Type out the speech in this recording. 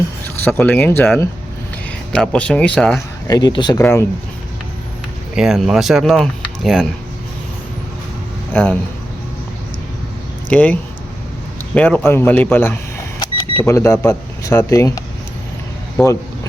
Saksak ko lang yan dyan. Tapos yung isa ay dito sa ground. Ayan, mga sir, no? Ayan. Ayan. Okay. Meron, ay, mali pala. Ito pala dapat sa ating bolt.